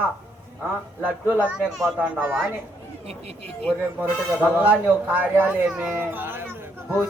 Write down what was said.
లడ్డూలు అమ్మేకపోతాండావా అని. ఒరే మొరటి వెధవా. మళ్ళా నువ్వు కార్యాలేమి?